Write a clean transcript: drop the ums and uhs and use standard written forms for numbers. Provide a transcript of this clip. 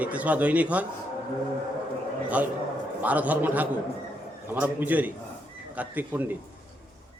নিত্যসভা দৈনিক হয়। 12 ধর্ম ঠাকুর, আমরা পূজারি কার্তিক পণ্ডিত।